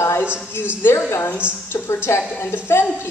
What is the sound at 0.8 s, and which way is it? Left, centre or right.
A woman's voice, left.